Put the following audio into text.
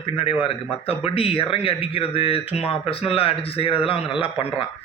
பின்னடைவாக இருக்குது. மற்றபடி இறங்கி அடிக்கிறது, சும்மா பர்சனலாக அடித்து செய்கிறதெல்லாம் வந்து நல்லா பண்ணுறான்.